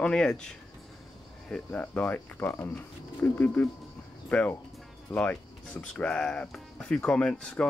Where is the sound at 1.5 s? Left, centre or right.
Centre.